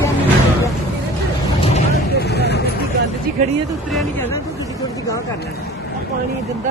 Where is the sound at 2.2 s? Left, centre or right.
Left.